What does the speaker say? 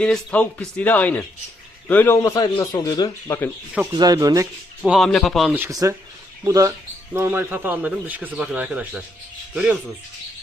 Tavuk pisliğiyle aynı. Böyle olmasaydı nasıl oluyordu? Bakın, çok güzel bir örnek. Bu hamile papağan dışkısı. Bu da normal papağanların dışkısı, bakın arkadaşlar. Görüyor musunuz?